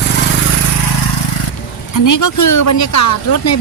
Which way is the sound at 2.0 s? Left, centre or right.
Left.